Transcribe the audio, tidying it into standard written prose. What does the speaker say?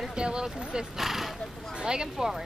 Stay a little consistent. Leg and forward.